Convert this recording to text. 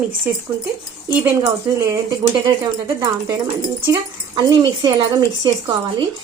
Mix చేసుకుంటే ఈవెన్గా అవుతుంది. లేదంటే గుంటె గరిటె ఉంటుంది, దాంతో మంచిగా అన్నీ మిక్స్ అయ్యేలాగా మిక్స్ చేసుకోవాలి.